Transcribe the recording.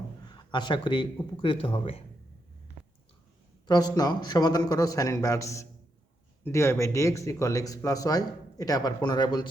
আশা করি উপকৃত হবে। প্রশ্ন সমাধান করো, sine inverse dy by dx equal x plus y। এটা আবার পুনরায় বলছি।